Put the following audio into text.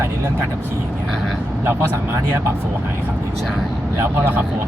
ในเรื่องการขับขี่อย่างเงี้ย อ่าฮะ เราก็สามารถที่จะปรับ 4 high ขับได้ด้วย ใช่ แล้วพอเราขับ 4